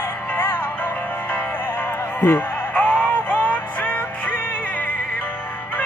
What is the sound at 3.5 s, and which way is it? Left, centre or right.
Music, left.